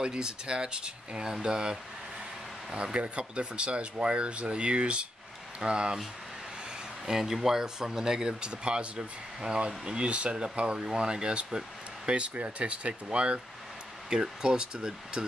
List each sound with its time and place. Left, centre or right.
0.0 s speech: right
7.1 s speech: centre
12.1 s speech: right
14.1 s speech: centre